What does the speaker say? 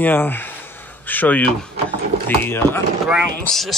Yeah, show you the ground system.